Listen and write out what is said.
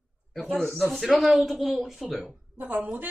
え、これ、知らない男の人だよ。だからモデ